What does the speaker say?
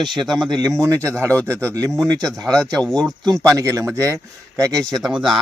शेतामध्ये लिंबुणीचे झाडं होते, तर लिंबुणीच्या झाडाच्या वरतून पाणी गेलं. म्हणजे काही काही शेतामध्ये.